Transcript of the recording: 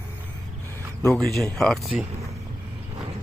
Drugi dzień akcji.